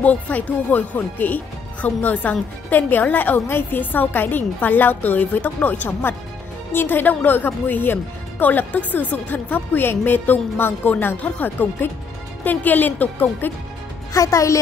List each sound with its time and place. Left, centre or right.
0.0 s speech: left
14.1 s a woman's voice: left